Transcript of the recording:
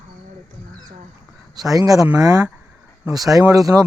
సాయం కదమ్మా, నువ్వు సాయం అడుగుతున్నావు.